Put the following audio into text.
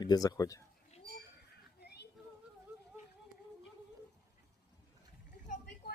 Іди заходь.